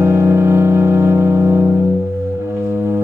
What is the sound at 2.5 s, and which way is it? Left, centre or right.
Music, right.